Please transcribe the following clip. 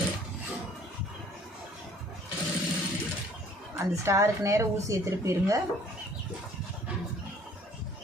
அந்த ஸ்டாருக்கு நேராக ஊசியை திருப்பிடுங்க.